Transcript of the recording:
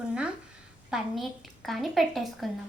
ఉన్న పన్నీర్ టిక్కాని పెట్టేసుకుందాం.